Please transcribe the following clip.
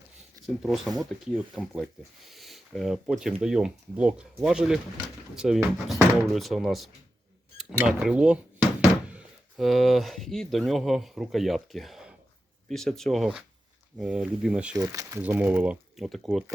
Цим тросом отакі от комплекти. Потім даємо блок важелів. Це він встановлюється у нас на крило. І до нього рукоятки. Після цього людина ще от замовила отаку от.